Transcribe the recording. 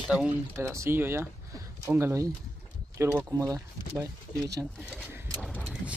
Está un pedacillo ya. Póngalo ahí. Yo lo voy a acomodar. Bye.